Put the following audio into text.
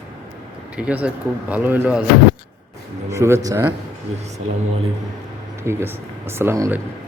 ঠিক আছে, খুব ভালো হইলো আজান। শুভেচ্ছা। হ্যাঁ, আসসালামু আলাইকুম। ঠিক আছে, আসসালামু আলাইকুম।